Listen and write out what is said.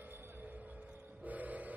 (no speech)